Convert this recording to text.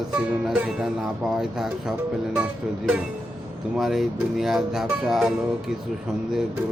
ছিল না, সেটা না পাওয়াই থাক, সব পেলে নষ্ট জীবন। তোমার এই দুনিয়ার ঝাপসা আলো কিছু সন্দেহ।